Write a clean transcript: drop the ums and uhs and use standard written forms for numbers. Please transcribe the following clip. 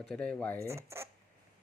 จะได้ไหว